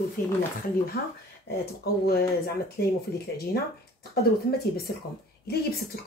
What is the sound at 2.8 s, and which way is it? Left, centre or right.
Speech, left.